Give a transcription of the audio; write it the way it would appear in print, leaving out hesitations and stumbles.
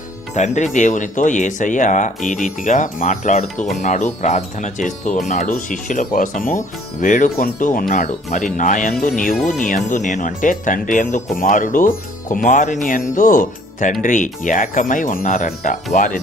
తండ్రి దేవునితో యేసయ్య ఈ రీతిగా మాట్లాడుతూ ఉన్నాడు, ప్రార్థన చేస్తూ ఉన్నాడు, శిష్యుల కోసము వేడుకుంటూ ఉన్నాడు. మరి నాయందు నీవు, నీ యందు నేను, అంటే తండ్రి యందు కుమారుడు, కుమారుని యందు తండ్రి ఏకమై ఉన్నారంట. వారి.